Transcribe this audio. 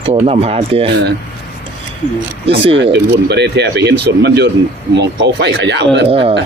โตนำหาเตี้ย เออ อีซื้อ จนวุ่นไปได้แท้ไปเห็นส่วนมันยนหมองเผาไฟขยะ เออ